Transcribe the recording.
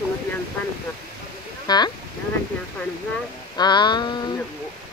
Ha? Ah.